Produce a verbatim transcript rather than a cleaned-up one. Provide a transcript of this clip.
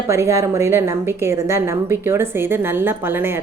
பரிகார முறையில் நம்பிக்கை இருந்தால் நம்பிக்கையோடு செய்து நல்ல பலனை.